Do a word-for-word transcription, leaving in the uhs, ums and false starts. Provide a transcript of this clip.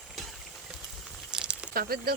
চপের।